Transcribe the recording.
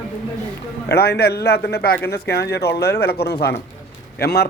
എടാ, അതിന്റെ എല്ലാത്തിന്റെ പാക്കറ്റിനെ സ്കാൻ ചെയ്തിട്ടുള്ളതിൽ വില കുറഞ്ഞ സാധനം MRP.